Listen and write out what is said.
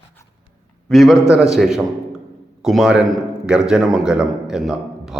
വിവർത്തനശേഷം കുമാരൻ ഗർജനമംഗലം എന്ന.